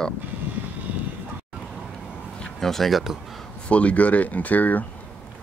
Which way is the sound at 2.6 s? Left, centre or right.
Centre.